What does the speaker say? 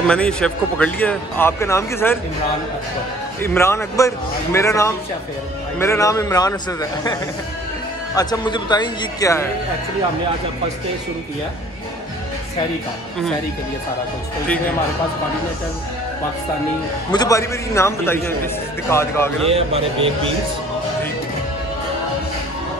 मैंने ये शेफ को पकड़ लिया है। आपका नाम क्या सर? इमरान अकबर। इमरान अकबर। मेरा नाम इमरान असद है। अच्छा मुझे बताएं ये क्या है? एक्चुअली हमने आज फर्स्ट डे शुरू किया सहरी का, सहरी के लिए सारा कुछ। तो इसमें हमारे पास कॉन्टिनेंटल, पाकिस्तानी। मुझे बारी बारी नाम बताइए, दिखा दिखा के। ये हमारे बेक बीन्स।